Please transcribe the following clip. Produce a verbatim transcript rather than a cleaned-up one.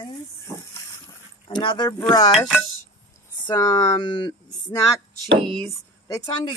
Another brush, some snack cheese. They tend to